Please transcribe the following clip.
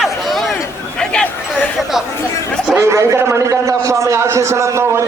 శ్రీ వెంకట మణికంఠ స్వామి ఆశీస్సులతో.